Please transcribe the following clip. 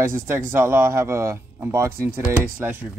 Guys, it's Texas Outlaw. I have a unboxing today slash review.